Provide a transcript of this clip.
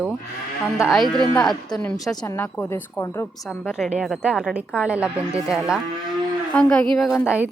ಒಂದು 5ರಿಂದ 10 ನಿಮಿಷ ಚೆನ್ನಾಗಿ ಕುದಿಸ್ಕೊಂಡ್ರೆ ಉಪ್ಪು ಸಾಂಬಾರು ರೆಡಿ ಆಗುತ್ತೆ. ಆಲ್ರೆಡಿ ಕಾಳೆಲ್ಲ ಬೆಂದಿದೆ ಅಲ್ಲ, ಹಾಗಾಗಿ ಇವಾಗ ಒಂದು 5.